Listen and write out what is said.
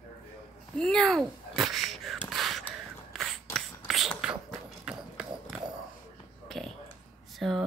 No! Okay, so.